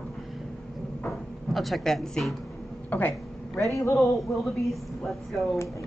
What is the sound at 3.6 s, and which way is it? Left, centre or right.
Speech, left.